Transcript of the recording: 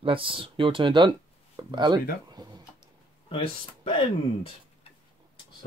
That's your turn done. Alan. I'm going to spend.